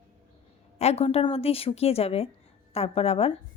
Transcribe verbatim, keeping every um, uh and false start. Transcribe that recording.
এক ঘন্টার মধ্যেই শুকিয়ে যাবে, তারপর আবার।